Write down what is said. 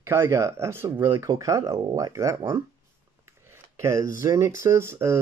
Kaiga, that's a really cool card. I like that one. Okay, Xenexes